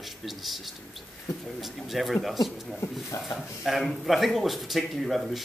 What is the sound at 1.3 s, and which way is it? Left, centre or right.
Speech, left.